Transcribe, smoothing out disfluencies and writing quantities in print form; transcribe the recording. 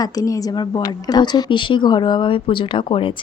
হাতে নিয়ে যে আমার বড়দা। এবছর পিসি ঘরোয়াভাবে পুজোটা করেছে।